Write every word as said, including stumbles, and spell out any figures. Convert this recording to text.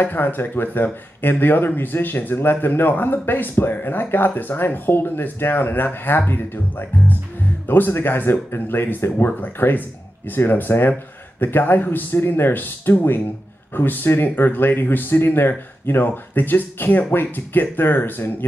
Contact with them and the other musicians and let them know, I'm the bass player and I got this. I am holding this down and I'm happy to do it like this. Those are the guys that and ladies that work like crazy. You see what I'm saying? The guy who's sitting there stewing, who's sitting, or lady who's sitting there, you know, they just can't wait to get theirs and, you